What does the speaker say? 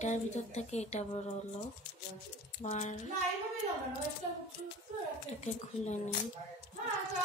এটার ভিতর থেকে এটা বেরোলো। এবার এটাকে খুলে নিই।